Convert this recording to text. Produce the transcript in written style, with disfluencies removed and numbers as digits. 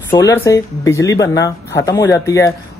Solar से बिजली बनना ख़त्म हो जाती है।